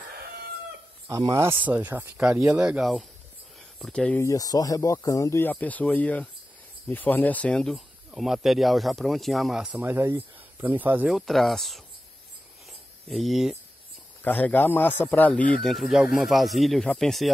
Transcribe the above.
A massa já ficaria legal, porque aí eu ia só rebocando e a pessoa ia me fornecendo o material já prontinho, a massa. Mas aí, para mim fazer o traço e carregar a massa para ali, dentro de alguma vasilha, eu já pensei.